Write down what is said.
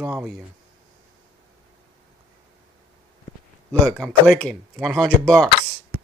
Wrong with you? Look, I'm clicking. $100.